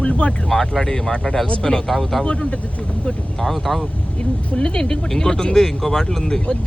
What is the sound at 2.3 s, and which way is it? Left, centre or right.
Speech, left.